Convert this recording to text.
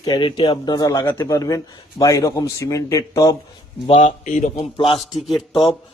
ক্যারেটে আপনারা লাগাতে পারবেন, বা এরকম সিমেন্টের টব বা এইরকম প্লাস্টিকের টব।